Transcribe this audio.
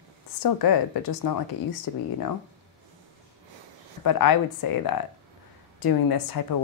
It's still good, but just not like it used to be, you know? But I would say that doing this type of